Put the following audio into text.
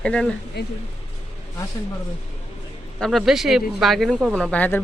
এটা না। আসেন পারবে। আমরা বেশি বার্গেনিং করবো না ভাইয়াদের।